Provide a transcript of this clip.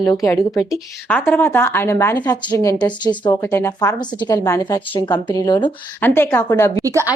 లోకి అడుగుపెట్టి ఆ తర్వాత ఆయన మ్యానుఫ్యాక్చరింగ్ ఇండస్ట్రీస్ లో ఒకటైన ఫార్మస్యూటికల్ మ్యానుఫ్యాక్చరింగ్ కంపెనీలోను, అంతేకాకుండా ఇక.